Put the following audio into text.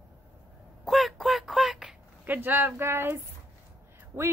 Quack, quack, quack. Good job, guys. We